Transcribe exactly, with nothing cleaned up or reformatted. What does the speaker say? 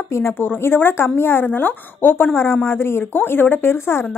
பின்ன போகிறோம். இதை விட கம்மியாக இருந்தாலும் ஓப்பன் வரா மாதிரி இருக்கும். இதை விட பெருசாக இருந்தால்.